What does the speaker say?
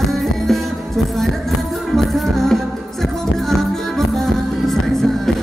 งามสดใสและตามธรรมชาติสังคมอาบน้ำบำบัดใสสะอาด